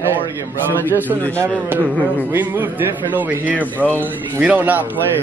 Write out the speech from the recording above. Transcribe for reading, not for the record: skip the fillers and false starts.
Oregon, bro. We move different over here, bro. We don't not play.